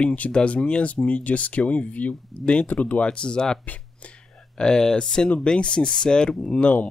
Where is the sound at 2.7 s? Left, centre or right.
Left.